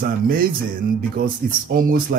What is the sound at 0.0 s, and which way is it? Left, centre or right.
Speech, right.